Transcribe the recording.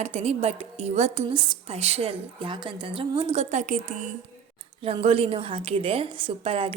ಮಾಡ್ತೀನಿ. But ಇವತ್ತೂ special ಯಾಕಂತಂದ್ರೆ ಮುಂದೆ ಗೊತ್ತಾಕೈತಿ. ರಂಗೋಲಿನೂ ಹಾಕಿದೆ, ಸೂಪರಾಗಿ.